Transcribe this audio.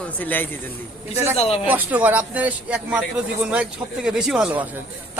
চলে আইছি জন্য। কিন্তু এটা কষ্টকর, আপনার একমাত্র জীবন ভাই সব থেকে বেশি ভালোবাসেন।